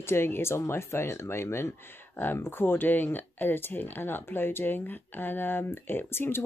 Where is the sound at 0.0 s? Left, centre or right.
Left.